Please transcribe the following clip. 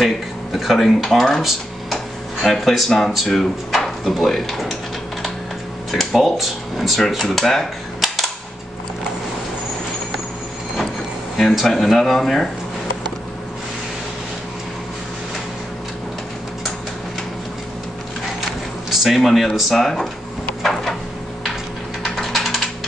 Take the cutting arms and I place it onto the blade. Take a bolt, insert it through the back, and tighten the nut on there. Same on the other side.